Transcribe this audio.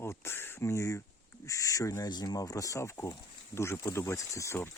От мені щойно я знімав росавку, дуже подобається цей сорт.